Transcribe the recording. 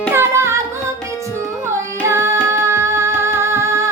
তারা আগু পিছু হইয়া।